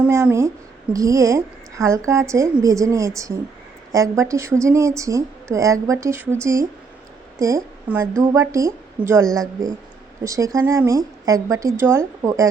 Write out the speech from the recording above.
আমি ঘিয়ে হালকা আঁচে ভেজে নিয়েছি। এক বাটি সুজি নিয়েছি, তো এক বাটি সুজিতে আমার 2 বাটি জল লাগবে। তো সেখানে আমি এক বাটি জল ও এক